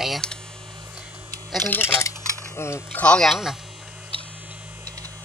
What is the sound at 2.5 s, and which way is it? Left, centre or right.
Speech, left.